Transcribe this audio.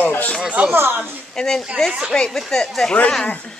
Come on. And then this, wait, with the hat.